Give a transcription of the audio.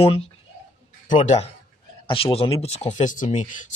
Own brother, and she was unable to confess to me.